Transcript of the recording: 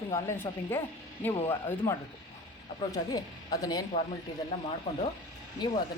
Online ಶಾಪಿಂಗ್ಗೆ ನೀವು ಇದು ಮಾಡಬೇಕು, ಅಪ್ರೋಚ್ ಆಗಿ ಅದನ್ನು ಏನು ಫಾರ್ಮಾಲಿಟಿ ಇದೆಲ್ಲ ಮಾಡಿಕೊಂಡು ನೀವು ಅದನ್ನು.